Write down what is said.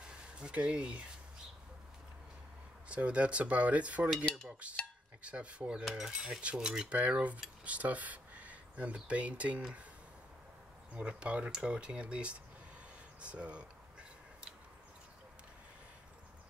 Okay, so that's about it for the gearbox, except for the actual repair of stuff and the painting, or the powder coating at least. So.